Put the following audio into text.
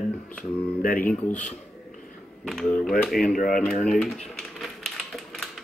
Some Daddy Inkles, the wet and dry marinades.